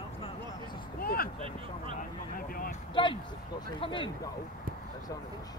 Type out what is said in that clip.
James, come in.